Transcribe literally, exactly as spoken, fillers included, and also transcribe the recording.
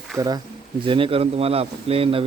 करा, जेणेकरून तुम्हाला आपले नवीन.